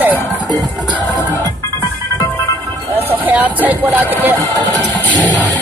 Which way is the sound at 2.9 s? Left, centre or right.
Right.